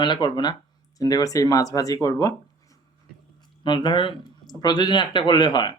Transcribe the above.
ঝামেলা করবো না, চিন্তা করছি এই মাছ ভাজি করবো। মাছ ভাজি প্রতিদিন একটা করলে হয়।